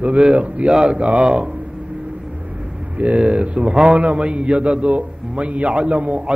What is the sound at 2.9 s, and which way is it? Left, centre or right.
A man's voice, right.